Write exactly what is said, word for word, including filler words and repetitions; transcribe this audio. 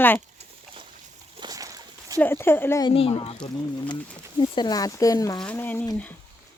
อะไร เลอะเทอะเลยนี่นะ หมาตัวนี้นี่มัน มันสลาดเกินหมาแน่นี่นะ